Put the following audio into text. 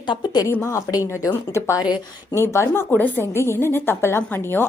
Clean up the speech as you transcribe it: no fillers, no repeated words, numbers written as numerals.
தப்பு தெரியுமா அப்படின்னதும், இங்க பாரு, நீ வர்மா கூட சேர்ந்து என்னென்ன தப்பெல்லாம் பண்ணியோ.